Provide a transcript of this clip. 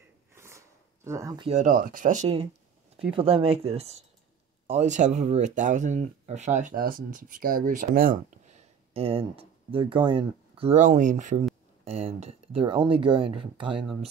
Doesn't help you at all, especially the people that make this always have over 1,000 or 5,000 subscribers amount, and they're growing from, and they're only growing from calling them.